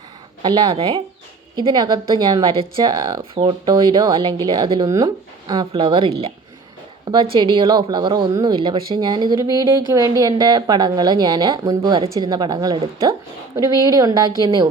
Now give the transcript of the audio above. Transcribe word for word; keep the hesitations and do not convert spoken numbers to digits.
അല്ലാതെ ഇതിനകത്ത് ഞാൻ വരച്ച ഫോട്ടോയിലോ അല്ലെങ്കിൽ അതിലൊന്നും ആ ഫ്ലവർ ഇല്ല. അപ്പോൾ ആ ചെടികളോ ഫ്ലവറോ ഒന്നുമില്ല. പക്ഷേ ഞാനിതൊരു വീഡിയോയ്ക്ക് വേണ്ടി എന്റെ പടങ്ങൾ, ഞാൻ മുൻപ് വരച്ചിരുന്ന പടങ്ങളെടുത്ത് ഒരു വീഡിയോ ഉണ്ടാക്കിയെന്നേ ഉള്ളൂ.